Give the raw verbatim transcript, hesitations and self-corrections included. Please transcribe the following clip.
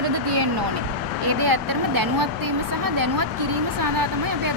තියෙන්න ඕනේ. ඒ දේ ඇත්තටම දැනුවත් වීම සහ දැනුවත් කිරීම සඳහා තමයි අපි.